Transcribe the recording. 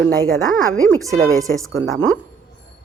ఉన్నాయి కదా, అవి మిక్సీలో వేసేసుకుందాము.